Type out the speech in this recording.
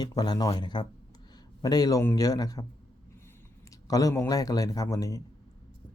ดวันละหน่อยนะครับ ไม่ได้ลงเยอะนะครับ ก็เริ่มองค์แรกกันเลยนะครับ วันนี้